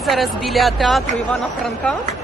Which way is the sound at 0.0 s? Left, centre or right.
Centre.